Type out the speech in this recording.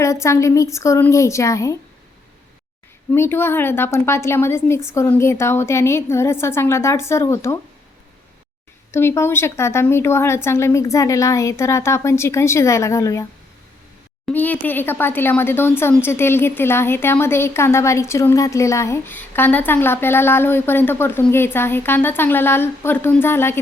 हळद चांगली मिक्स करून घ्यायची आहे. मीठ व हळद आपण पातेल्यामध्येच मिक्स करून घेत आहोत, त्याने रस्सा चांगला दाटसर होतो. तुम्ही पाहू शकता, आता मीठ व हळद चांगलं मिक्स झालेलं आहे. तर आता आपण चिकन शिजायला घालूया. मी येथे एका पातेल्यामध्ये 2 चमचे तेल घेतलेलं आहे. त्यामध्ये एक कांदा बारीक चिरून घातलेला आहे. कांदा चांगला आपल्याला लाल होईपर्यंत परतून घ्यायचा आहे. कांदा चांगला लाल परतून झाला की